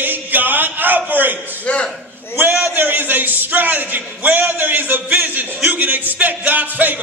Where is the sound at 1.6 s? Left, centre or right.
Left.